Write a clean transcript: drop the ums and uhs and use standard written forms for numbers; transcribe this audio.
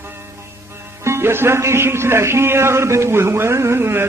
يا ساقي شمس العشية غربت وهوات.